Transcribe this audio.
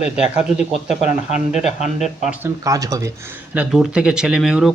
দেখা যদি করতে পারেন 100% কাজ হবে। এটা দূর থেকে ছেলে মেয়েরও।